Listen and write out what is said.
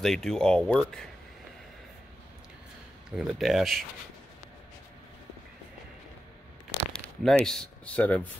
They do all work. Look at the dash. Nice set of